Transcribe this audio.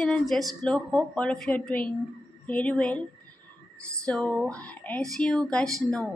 Channel Just Glow. Hope all of you are doing very well. So as you guys know,